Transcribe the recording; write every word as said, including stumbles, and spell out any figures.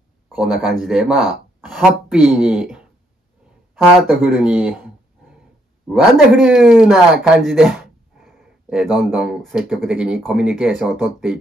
こんな感じで、まあ、ハッピーに、 heartful に、 wonderful な感じで、えー、どんどん積極的にコミュニケーションをとっていっ